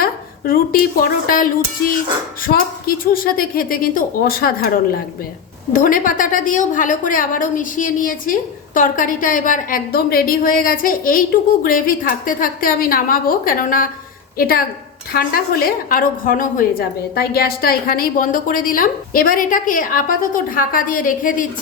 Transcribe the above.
রুটি, পরোটা, লুচি সব কিছুর সাথে খেতে কিন্তু অসাধারণ লাগবে। ধনে পাতাটা দিয়েও ভালো করে আবারও মিশিয়ে নিয়েছি। তরকারিটা এবার একদম রেডি হয়ে গেছে। এইটুকু গ্রেভি থাকতে থাকতে আমি নামাবো, কেননা এটা ঠান্ডা হলে আরও ঘন হয়ে যাবে। তাই গ্যাসটা এখানেই বন্ধ করে দিলাম। এবার এটাকে আপাতত ঢাকা দিয়ে রেখে দিচ্ছি।